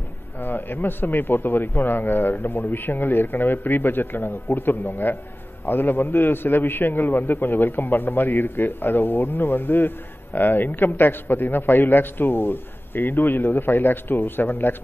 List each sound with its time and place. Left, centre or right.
0.4 s a man's voice: left